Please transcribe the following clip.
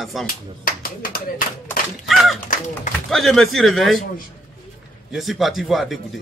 Ensemble. Quand je me suis réveillé, je suis parti voir Adégoudé.